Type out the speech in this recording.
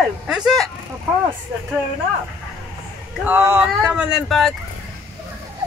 Is it? I passed. They're clearing up. Come on, come on then, Bug.